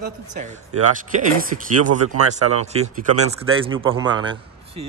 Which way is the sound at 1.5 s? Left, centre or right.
Right.